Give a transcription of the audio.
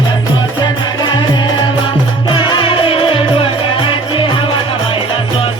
सोसना गारवा, डोंगराची हवा बाईला.